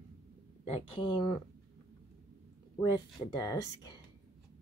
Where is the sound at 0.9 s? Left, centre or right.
Centre.